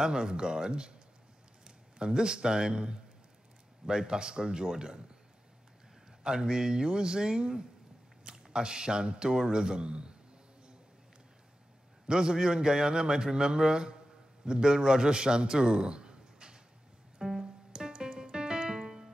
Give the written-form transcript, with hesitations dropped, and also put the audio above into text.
Lamb of God, and this time by Pascal Jordan. And we're using a Shanto rhythm. Those of you in Guyana might remember the Bill Rogers Shanto.